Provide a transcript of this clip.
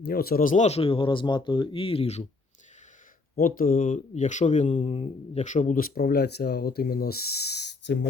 Я оце розлажу його, розматую і ріжу. От якщо я буду справлятися от іменно з цим.